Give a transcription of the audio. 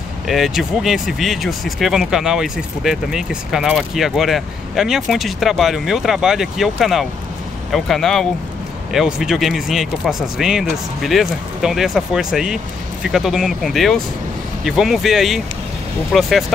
Divulguem esse vídeo, se inscrevam no canal aí se vocês puderem também, que esse canal aqui agora é a minha fonte de trabalho. O meu trabalho aqui é o canal. É o canal, é os videogamezinhos aí que eu faço as vendas, beleza? Então dê essa força aí, fica todo mundo com Deus. E vamos ver aí, o processo.